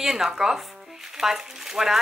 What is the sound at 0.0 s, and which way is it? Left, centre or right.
Speech, centre.